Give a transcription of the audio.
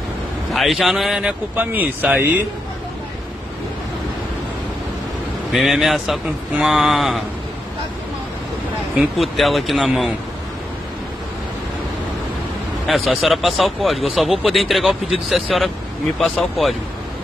Aí já não é culpa minha, isso aí. Vem me ameaçar com um cutelo aqui na mão. É só a senhora passar o código. Eu só vou poder entregar o pedido se a senhora me passar o código.